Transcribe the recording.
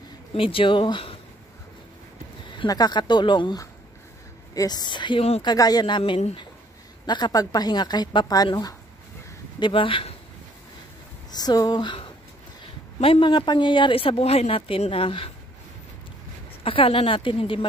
Medyo nakakatulong is yung kagaya namin nakapagpahinga kahit papano, 'di ba? So may mga pangyayari sa buhay natin na akala natin hindi.